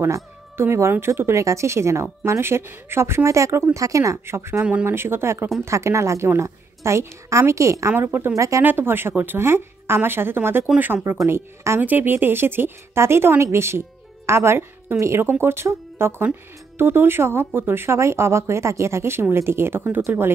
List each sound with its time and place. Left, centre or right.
0.0 s a woman's voice: right
8.0 s speech: right
8.4 s a woman's voice: right
8.6 s speech: right
11.8 s speech: right